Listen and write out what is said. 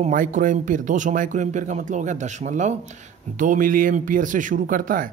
Micro ampere, 200 micro ampere का मतलब हो गया 0.2 मिली एम्पियर से शुरू करता है।